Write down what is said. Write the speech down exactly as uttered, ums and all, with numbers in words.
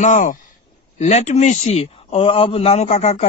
Now let me see. और अब नानू काका।